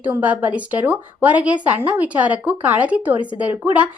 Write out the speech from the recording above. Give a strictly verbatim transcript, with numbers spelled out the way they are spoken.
ತುಂಬ ಬಲಿಷ್ಠರು. ಹೊರಗೆ ಸಣ್ಣ ವಿಚಾರಕ್ಕೂ ಕಾಳಜಿ ತೋರಿಸಿದರೂ ಕೂಡ.